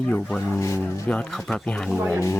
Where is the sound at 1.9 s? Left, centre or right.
Centre.